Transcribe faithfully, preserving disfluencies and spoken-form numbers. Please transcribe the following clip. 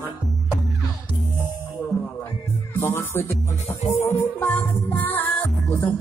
Mangan pitik. Bangsa.